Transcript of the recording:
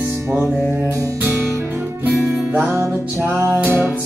Smaller than a child's.